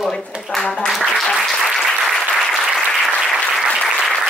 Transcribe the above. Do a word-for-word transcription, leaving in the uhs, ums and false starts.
Että ollaan tähän.